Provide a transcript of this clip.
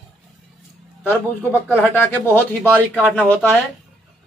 तरबूज को बक्कल हटा के बहुत ही बारीक काटना होता है।